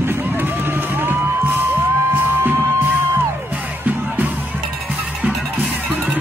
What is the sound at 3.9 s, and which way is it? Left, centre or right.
Music, right.